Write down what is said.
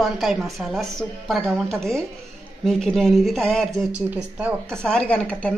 వంకాయ మసాలా సూపర్గా ఉంటుంది. మీకు నేను ఇది తయారు చేసి చూపిస్తా. ఒక్కసారి కనుక.